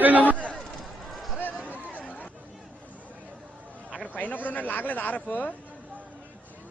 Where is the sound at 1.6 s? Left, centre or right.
Right.